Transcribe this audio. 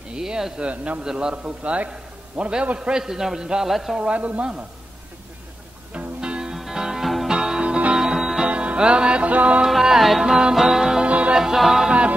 He has a number that a lot of folks like. One of Elvis Presley's numbers entitled, That's All Right, Little Mama. Well, that's all right, Mama, that's all right.